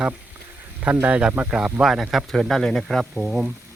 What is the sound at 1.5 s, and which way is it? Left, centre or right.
Speech, centre.